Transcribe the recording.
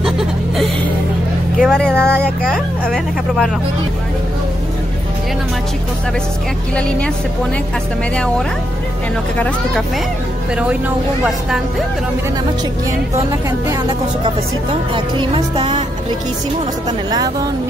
¿Qué variedad hay acá? A ver, deja probarlo. Miren nomás, chicos, a veces que aquí la línea se pone hasta media hora en lo que agarras tu café, pero hoy no hubo bastante, pero miren nada más, chequen, toda la gente anda con su cafecito. El clima está riquísimo, no está tan helado.